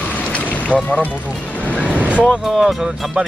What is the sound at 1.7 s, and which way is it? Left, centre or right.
Speech, right.